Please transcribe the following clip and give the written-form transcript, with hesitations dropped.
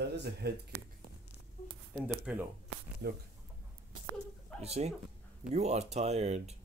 That is a head kick in the pillow. Look. You see? You are tired.